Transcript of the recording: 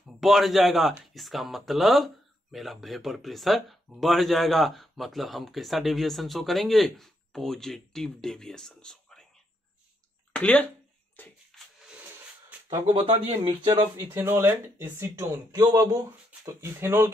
बढ़ जाएगा। इसका मतलब मेरा वेपर प्रेशर बढ़ जाएगा, मतलब हम कैसा डेविएशन शो करेंगे? Positive deviation show करेंगे। क्लियर? ठीक। तो आपको बता दिए mixture of ethanol and acetone. क्यों बाबू? तो इथेनॉल।